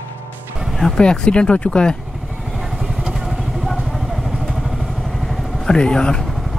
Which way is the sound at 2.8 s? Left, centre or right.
Centre.